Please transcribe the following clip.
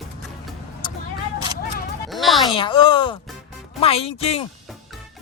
ใหม่อ่ะ เออ ใหม่จริงๆ